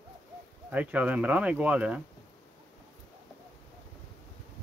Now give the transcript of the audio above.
Aici avem rame goale.